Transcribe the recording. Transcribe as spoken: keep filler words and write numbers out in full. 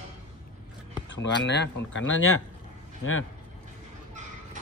Không được ăn nhá, không được cắn nữa nhá. Nhá.